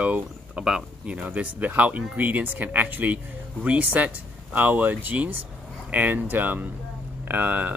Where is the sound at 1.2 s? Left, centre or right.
Right.